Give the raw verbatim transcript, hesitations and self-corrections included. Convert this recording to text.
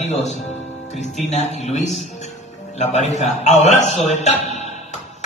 Amigos, Cristina y Luis, la pareja Abrazo de Tango.